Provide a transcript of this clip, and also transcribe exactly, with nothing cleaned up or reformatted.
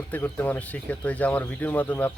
করতে করতে মানুষ শিখে। তো এই যে আমার ভিডিওর মাধ্যমে।